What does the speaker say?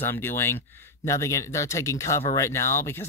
I'm doing. Nothing. They're taking cover right now because